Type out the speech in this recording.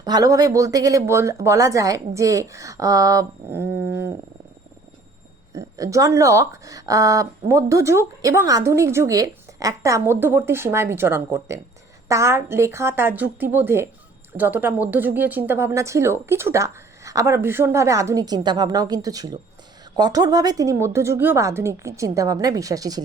ভালোভাবে বলতে গেলে বলা যায় যে জন লক মধ্যযুগ এবং আধুনিক যুগের একটা মধ্যবর্তী সীমায় বিচরণ করতেন। তার লেখা, তার যুক্তিবোধে যতটা মধ্যযুগীয় চিন্তাভাবনা ছিল কিছুটা, আবার ভীষণভাবে আধুনিক চিন্তাভাবনাও কিন্তু ছিল। কঠোরভাবে তিনি মধ্যযুগীয় বা আধুনিক চিন্তাভাবনায় বিশ্বাসী ছিলেন।